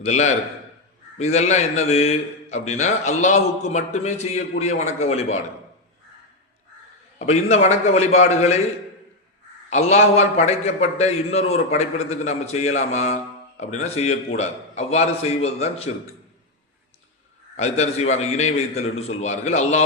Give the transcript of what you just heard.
இதெல்லாம் இருக்கு. இதெல்லாம் என்னது அப்படின்னா அல்லாஹுக்கு மட்டுமே செய்யக்கூடிய வணக்க வழிபாடு. அப்ப இந்த வணக்க வழிபாடுகளை அல்லாஹுவால் படைக்கப்பட்ட இன்னொரு ஒரு படைப்பிடத்துக்கு நம்ம செய்யலாமா அப்படின்னா செய்யக்கூடாது. அவ்வாறு செய்வதுதான் ஷிர்க். அதுதான் செய்வாங்க, இணை வைத்தல் என்று சொல்வார்கள். அல்லாஹ்.